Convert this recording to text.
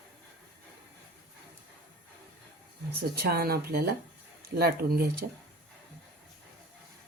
असं छान आपल्याला लाटून घ्यायच्या.